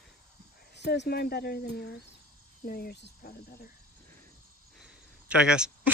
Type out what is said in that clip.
So is mine better than yours? No, yours is probably better. Jackass.